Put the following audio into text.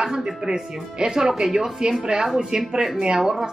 Bajan de precio. Eso es lo que yo siempre hago y siempre me ahorro.